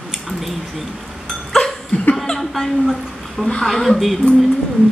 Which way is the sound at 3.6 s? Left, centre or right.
Centre.